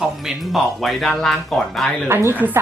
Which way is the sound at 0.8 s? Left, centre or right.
Centre.